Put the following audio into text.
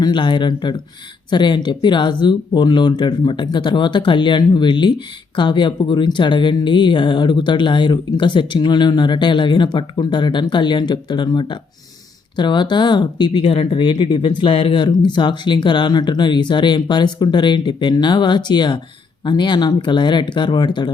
అని లాయర్ అంటాడు. సరే అని చెప్పి రాజు ఫోన్లో ఉంటాడు అనమాట. ఇంకా తర్వాత కళ్యాణ్ వెళ్ళి కావ్య అప్పు గురించి అడగండి అడుగుతాడు లాయరు. ఇంకా సెర్చింగ్లోనే ఉన్నారట, ఎలాగైనా పట్టుకుంటారట అని కళ్యాణ్ చెప్తాడనమాట. తర్వాత పీపీ గారు అంటారు, ఏంటి డిఫెన్స్ లాయర్ గారు మీ సాక్షులు ఇంకా రానంటున్నారు, ఈసారి ఏం పారేసుకుంటారు ఏంటి, పెన్నా వాచియా అని అనామిక లాయర్ అటకారం ఆడతాడు.